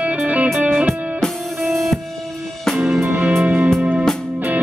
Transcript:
(no speech)